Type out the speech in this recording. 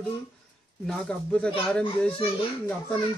నాకు అద్భుత కార్యం చేసిండు. ఇంక అప్పటి నుంచి.